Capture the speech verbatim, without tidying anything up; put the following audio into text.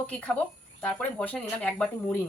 কি খাবো। তারপরে বসে নিলাম এক বাটি মুড়ি।